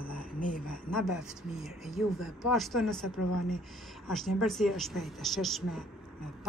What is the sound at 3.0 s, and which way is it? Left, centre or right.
Speech, left.